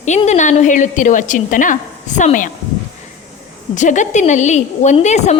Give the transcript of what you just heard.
ಇಂದು ನಾನು ಹೇಳುತ್ತಿರುವ ಚಿಂತನ ಸಮಯ. ಜಗತ್ತಿನಲ್ಲಿ ಒಂದೇ ಸಮ.